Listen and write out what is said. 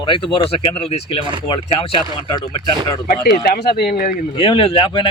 రైతు భరోసా కేంద్రాలు తీసుకెళ్ళే మనకు వాళ్ళు తేమ శాతం అంటాడు, మట్టి అంటాడు. మట్టి తేమ శాతం ఏం లేదు ఇందులో. ఏం లేదు, లేకపోయినా.